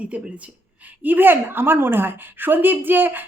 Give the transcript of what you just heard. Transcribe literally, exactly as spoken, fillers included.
দিতে পেরেছে। ইভেন আমার মনে হয় সন্দীপ যে